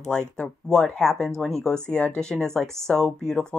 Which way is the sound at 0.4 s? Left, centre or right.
Centre.